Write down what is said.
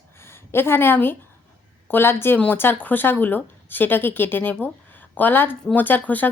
এখানে আমি কলার যে মোচার খোসাগুলো সেটাকে কেটে নেব। কলার মোচার খোসা।